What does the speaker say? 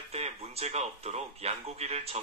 때 문제가 없도록 양고기를.